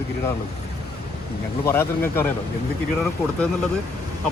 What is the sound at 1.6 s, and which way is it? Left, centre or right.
Speech, centre.